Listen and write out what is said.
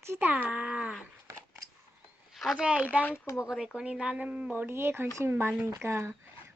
멋지다. 맞아요. 이다미코 뭐가 될 거니? 나는 머리에 관심이 많으니까.